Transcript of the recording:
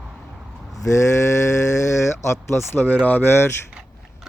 Ve Atlas'la beraber.